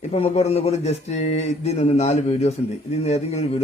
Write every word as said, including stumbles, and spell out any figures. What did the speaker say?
ഇപ്പൊ നമുക്ക് ഇവിടെ നിന്ന് കൂടി ജസ്റ്റ് ഇതിൽ നിന്ന് നാല് വീഡിയോസ് ഉണ്ട്. ഇതിൽ നിന്ന് ഏതെങ്കിലും ഒരു വീഡിയോ.